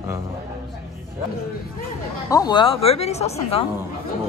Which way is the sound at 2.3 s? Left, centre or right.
Centre.